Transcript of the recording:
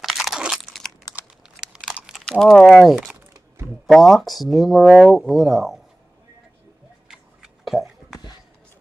All right. Box numero uno. Okay.